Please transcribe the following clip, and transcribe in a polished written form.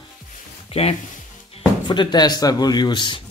Okay, for the test I will use